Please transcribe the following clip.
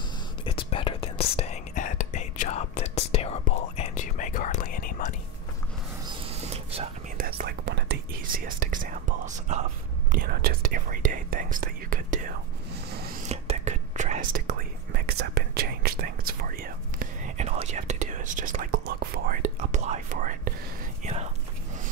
It's better than staying at a job that's terrible and you make hardly any money. So, I mean, that's like one of the easiest examples of, you know, just everyday things that you could do that could drastically mix up and change things for you. And all you have to do is just like look for it, apply for it, you know.